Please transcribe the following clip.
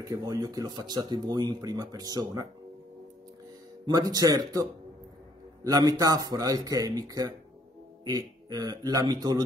Perché voglio che lo facciate voi in prima persona, ma di certo la metafora alchemica e la mitologia.